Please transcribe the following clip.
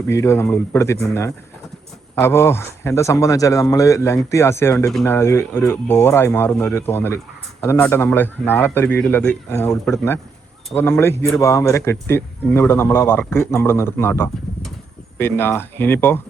Video നമ്മൾ ഉൾപ്പെടുത്തിയിട്ടുണ്ട്. അപ്പോൾ എന്താ സംഭവം എന്ന് വെച്ചാൽ നമ്മൾ ലെങ്തി ആശയമുണ്ട്, പിന്നെ അത് ഒരു ബോറായി മാറുന്ന ഒരു തോന്നൽ. അതുകൊണ്ടാട്ടോ നമ്മൾ നാളത്തെ ഒരു വീഡിയോയിൽ അത് ഉൾപ്പെടുത്തുന്നത്. അപ്പോൾ നമ്മൾ ഈ ഒരു ഭാഗം വരെ കെട്ടി ഇന്നിവിടെ നമ്മൾ ആ വർക്ക് നമ്മൾ നിർത്തുന്ന കേട്ടോ. പിന്നെ ഇനിയിപ്പോൾ